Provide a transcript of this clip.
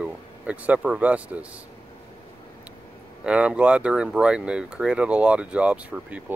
Except for Vestis. And I'm glad they're in Brighton. They've created a lot of jobs for people.